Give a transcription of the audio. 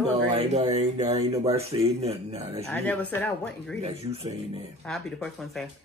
No, I ain't nobody saying nothing now. That's I never said I wasn't greedy. That's you saying that. I'll be the first one to say.